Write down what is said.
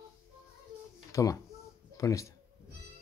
Toma, pon esta.